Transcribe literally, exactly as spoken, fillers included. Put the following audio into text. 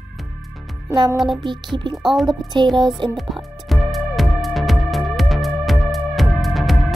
And I'm gonna be keeping all the potatoes in the pot.